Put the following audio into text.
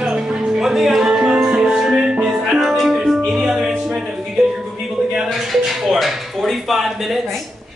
One thing I love about this instrument is I don't think there's any other instrument that we could get a group of people together for 45 minutes. Right.